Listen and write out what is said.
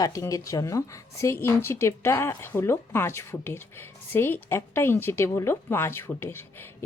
কাটিংয়ের জন্য, সেই ইঞ্চি টেপটা হলো 5 ফুটের। সেই একটা ইঞ্চি টেপ হলো 5 ফুটের।